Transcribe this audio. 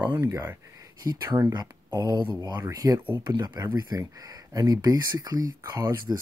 Guy, he turned up all the water. He had opened up everything, and he basically caused this.